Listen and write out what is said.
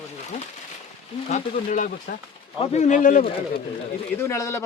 ಕಾಪಿಗೂ ನೆರಳಾಗ್ಬೇಕು sir. ಕಾಫಿಗೆ ನೆರಳಲ್ಲೇ ಬರ್ತದೆ. ಇದು ನೆಲದಲ್ಲೇ.